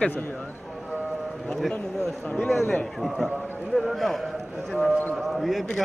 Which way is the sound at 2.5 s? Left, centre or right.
Centre.